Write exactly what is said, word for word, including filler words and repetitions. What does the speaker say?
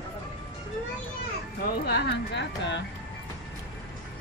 Hou hangaka.